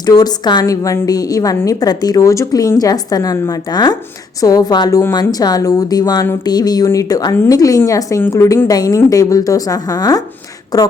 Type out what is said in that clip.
Doors కానివ్వండి, ఇవన్నీ ప్రతిరోజు క్లీన్ చేస్తాను అనమాట. సోఫాలు, మంచాలు, దివాను, టీవీ యూనిట్ అన్నీ క్లీన్ చేస్తాను, ఇంక్లూడింగ్ డైనింగ్ టేబుల్తో సహా.